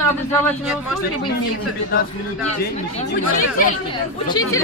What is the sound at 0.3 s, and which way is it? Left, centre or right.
Speech, centre.